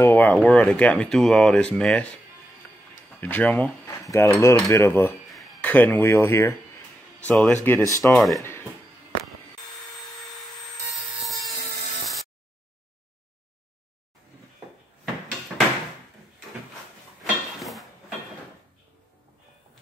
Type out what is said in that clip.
Whole wide world that got me through all this mess. The Dremel got a little bit of a cutting wheel here. So let's get it started.